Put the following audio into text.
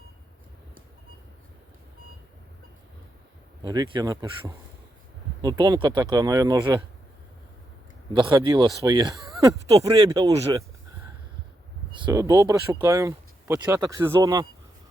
Рік я напишу. Ну, тонко така, наверное, уже доходила своє в то время уже. Все добре, шукаємо. Початок сезону.